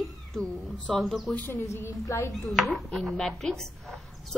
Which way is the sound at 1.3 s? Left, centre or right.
Left.